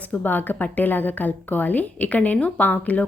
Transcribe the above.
పసుపు బాగా పట్టేలాగా కలుపుకోవాలి. ఇక్కడ నేను పావు కిలో